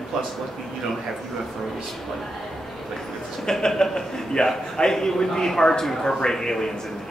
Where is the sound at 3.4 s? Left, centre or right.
Centre.